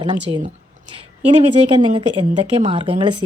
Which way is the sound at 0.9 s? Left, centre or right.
Centre.